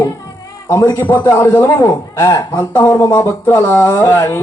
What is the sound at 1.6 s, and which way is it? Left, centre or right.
Speech, left.